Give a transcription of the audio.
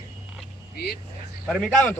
बरं, मी काय म्हणतो?